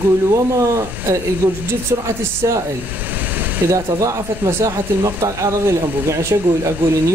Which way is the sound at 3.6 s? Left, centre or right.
Right.